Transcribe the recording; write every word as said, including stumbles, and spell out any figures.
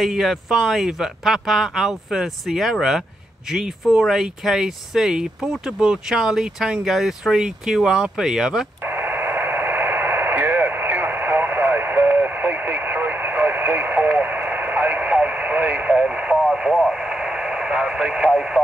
five Papa Alpha Sierra G four A K C Portable Charlie Tango three Q R P, over. Yeah, Q S L Dave, uh, C T three stroke G four A K C and five watts. Uh, B K five.